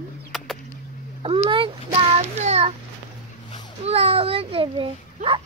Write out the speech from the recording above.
Ama bazı. Bazı gibi.